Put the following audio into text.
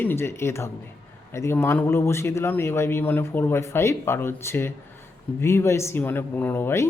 নিচে এ থাকবে। এদিকে মানগুলো বসিয়ে দিলাম, এ বাই বি মানে 4/5, আর হচ্ছে B by C মানে 15 বাই।